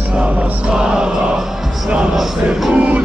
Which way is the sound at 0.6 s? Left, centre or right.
Right.